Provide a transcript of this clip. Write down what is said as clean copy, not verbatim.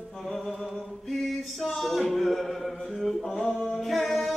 Peace on earth to all.